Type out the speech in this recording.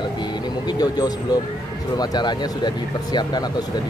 Lebih ini mungkin jauh-jauh sebelum acaranya sudah dipersiapkan atau sudah.